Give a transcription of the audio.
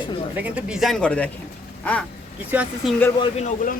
এটা কিন্তু ডিজাইন করে দেখেন। হ্যাঁ, কিছু আছে সিঙ্গেল বল পিন, ওগুলো।